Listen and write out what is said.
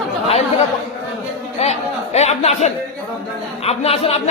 আইন আপনি আসেন, আপনি আসেন, আপনি।